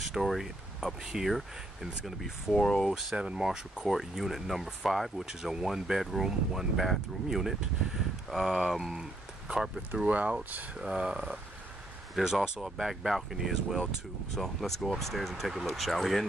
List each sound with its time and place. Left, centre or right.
0.0 s speech: centre
2.5 s speech: centre
2.9 s speech: centre
10.0 s speech: right
10.8 s speech: centre
14.3 s speech: centre